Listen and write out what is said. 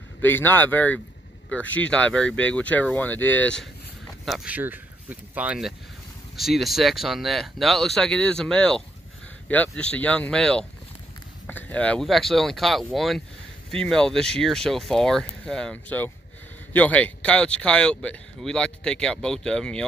But he's not very, or she's not very big, whichever one it is. Not for sure if we can see the sex on that. No, it looks like it is a male. Yep, just a young male. We've actually only caught one female this year so far. So, you know, hey, coyote's a coyote, but we like to take out both of them.